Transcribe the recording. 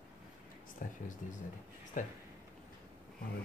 Ставь ее здесь сзади. Ставь. Молодец.